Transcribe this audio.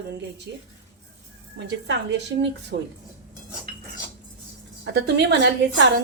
घालून घ्यायची, म्हणजे चांगली अशी मिक्स होईल. आता तुम्ही म्हणाल हे सारण.